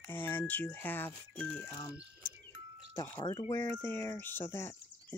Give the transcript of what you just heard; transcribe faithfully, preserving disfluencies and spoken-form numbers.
And you have the, um, the hardware there, so that is